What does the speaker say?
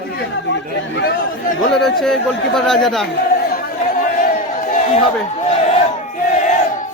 গোলে রয়েছে গোলকিপার রাজাদা। কি হবে?